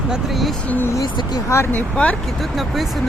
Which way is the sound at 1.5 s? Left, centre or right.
Left.